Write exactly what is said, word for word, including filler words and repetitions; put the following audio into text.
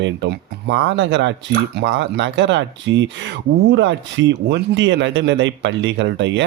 வேண்டும். மாநகராட்சி, மா நகராட்சி, ஊராட்சி ஒன்றிய நடுநிலை பள்ளிகளுடைய.